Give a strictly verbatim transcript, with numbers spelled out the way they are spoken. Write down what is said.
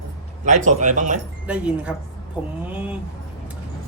ไลฟ์สดอะไรบ้างไหม ได้ยินครับ ผม